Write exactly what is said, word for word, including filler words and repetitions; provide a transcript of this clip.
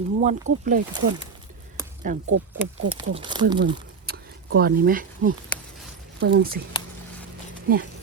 ม่วนกุ๊บเลยทุกคน ดังกบกบกบกบเบิ่งเบิ่ง ก่อนนี่ไหมนี่ เบิ่งสิ เนี่ย